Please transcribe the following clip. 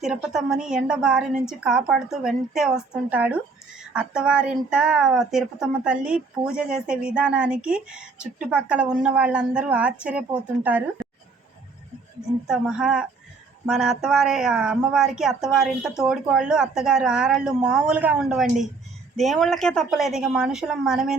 తిరుపతమ్మని ఎండ బారి నుంచి కాపాడుతూ వెంటే వస్తుంటాడు. అత్తవారింట తిరుపతమ్మ తల్లి పూజ చేసే విధానానికి చుట్టుపక్కల ఉన్న వాళ్ళందరూ ఆశ్చర్యపోతుంటారు. ఇంత మహా మన అత్తవారి అమ్మవారికి అత్తవారింట తోడికోళ్ళు, అత్తగారు ఆరళ్ళు మామూలుగా ఉండవండి. దేవుళ్ళకే తప్పలేదు, ఇక మనుషులం మనమే.